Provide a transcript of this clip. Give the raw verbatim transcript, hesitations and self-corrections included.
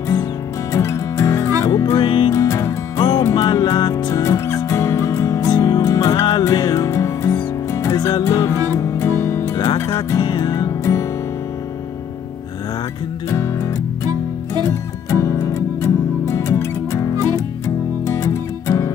I will bring all my lifetimes to my limbs as I love you like I can, I can do.